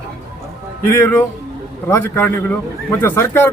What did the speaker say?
ಹಿರಿಯರು, ರಾಜಕಾರಣಿಗಳು ಮತ್ತು ಸರ್ಕಾರ.